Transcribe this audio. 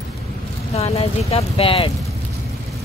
कान्हा जी का बेड।